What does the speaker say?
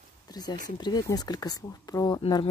Друзья, всем привет! Несколько слов про